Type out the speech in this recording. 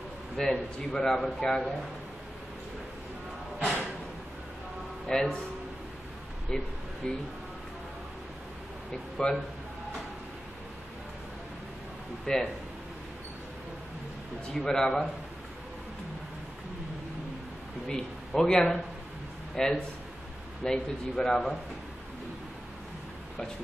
Then जी बराबर क्या आ गया, else if b equal then g बराबर b हो गया ना, एल्स नहीं तो जी बराबर कछु।